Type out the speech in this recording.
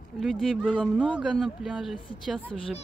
Людей было много на пляже, сейчас уже